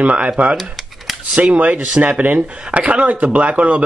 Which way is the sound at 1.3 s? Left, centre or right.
Right.